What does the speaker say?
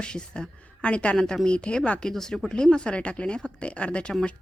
शिजतं. आणि त्यानंतर मी इथे बाकी दुसरे कुठलेही मसाले टाकले नाही, फक्त अर्धा चम्मच.